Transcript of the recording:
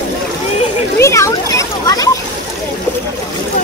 Mira, un seco, ¿vale?